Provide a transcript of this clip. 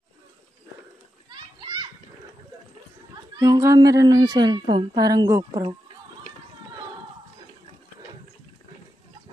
Yung camera ng cellphone, parang GoPro.